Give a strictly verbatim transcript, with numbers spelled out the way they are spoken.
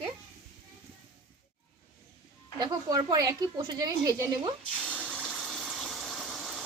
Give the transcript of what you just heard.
দেখো, পরপর একই প্রসেসে আমি ভেজে নেব।